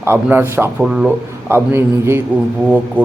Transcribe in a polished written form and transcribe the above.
আপনার সাফল্য আপনি নিজেই উপভোগ।